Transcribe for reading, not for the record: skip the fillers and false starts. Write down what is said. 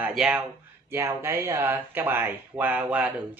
Giao cái bài qua qua đường.